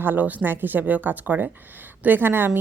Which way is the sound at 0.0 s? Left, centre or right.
Right.